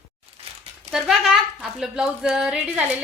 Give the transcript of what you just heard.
तर बघा, आपलं ब्लाऊज रेडी झालेलं.